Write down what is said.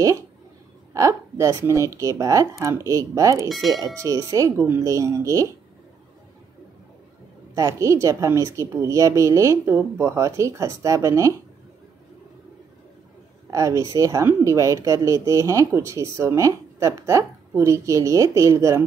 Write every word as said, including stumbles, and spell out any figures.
अब दस मिनट के बाद हम एक बार इसे अच्छे से गूंद लेंगे, ताकि जब हम इसकी पूरियाँ बेलें तो बहुत ही खस्ता बने। अब इसे हम डिवाइड कर लेते हैं कुछ हिस्सों में। तब तक पूरी के लिए तेल गरम।